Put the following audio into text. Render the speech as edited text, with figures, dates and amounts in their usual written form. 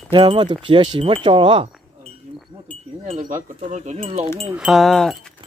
Giờ mà tụi phía xí mất cho nó. Ha.